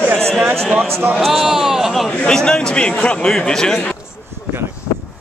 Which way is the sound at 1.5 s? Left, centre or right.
Centre.